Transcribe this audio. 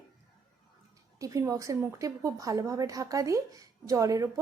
Tiffin বক্সের মুখটি খুব ভালোভাবে ঢাকা দিয়ে জলের ওপর।